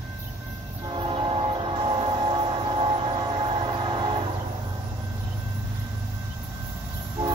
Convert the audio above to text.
(no speech)